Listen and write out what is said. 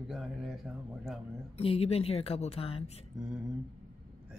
Down here last time, one time here. Yeah, you've been here a couple times. Mm-hmm.